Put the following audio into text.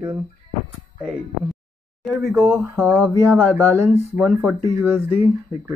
Hey, here we go. We have our balance 140 USD.